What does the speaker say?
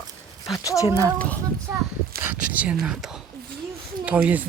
Patrzcie na to. Patrzcie na to. To jest